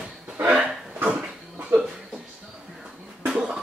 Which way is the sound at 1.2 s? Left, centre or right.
Right.